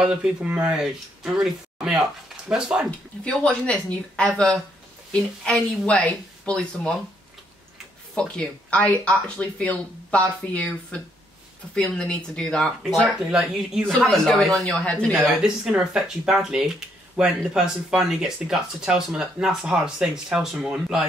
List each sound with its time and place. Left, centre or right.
0.0 s speech: centre
3.3 s speech: centre
8.1 s speech: centre
13.3 s speech: centre
14.9 s speech: centre
15.7 s speech: centre